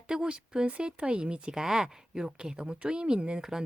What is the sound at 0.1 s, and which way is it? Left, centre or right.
Speech, centre.